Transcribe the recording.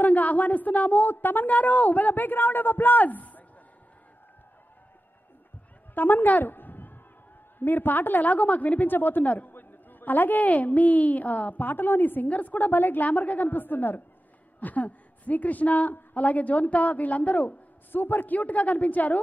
ఆహ్వానిస్తున్నాము తమన్ గారు with big round of applause. Thaman గారు, మీరు పాటలు ఎలాగో మాకు వినిపించబోతున్నారు, అలాగే మీ పాటలోని సింగర్స్ కూడా భలే గ్లామర్గా కనిపిస్తున్నారు. శ్రీకృష్ణ అలాగే జోనిత వీళ్ళందరూ సూపర్ క్యూట్గా కనిపించారు.